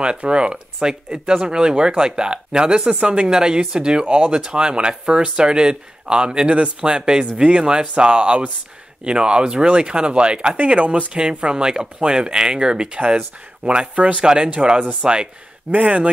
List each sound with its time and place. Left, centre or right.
0.0 s speech: right
3.3 s speech: right
11.1 s speech: right
13.7 s speech: right
15.7 s speech: right